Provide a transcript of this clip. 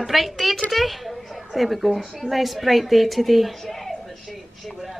Bright day today. There we go. Nice bright day today.